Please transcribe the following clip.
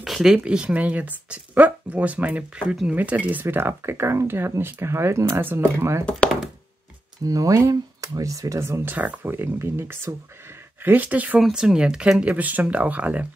Klebe ich mir jetzt, oh, wo ist meine Blütenmitte? Die ist wieder abgegangen, die hat nicht gehalten, also nochmal neu. Heute ist wieder so ein Tag, wo irgendwie nichts so richtig funktioniert. Kennt ihr bestimmt auch alle.